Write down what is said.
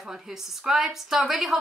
Everyone who subscribes. So I really hope